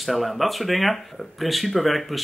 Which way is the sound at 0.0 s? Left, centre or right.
Centre.